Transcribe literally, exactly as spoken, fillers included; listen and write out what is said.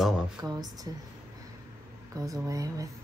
Off. Goes to goes away with.